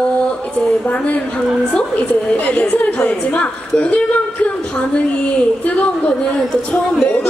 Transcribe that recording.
이제 많은 방송, 이제 행사를 가봤지만 오늘만큼 반응이 뜨거운 거는 또 처음이에요.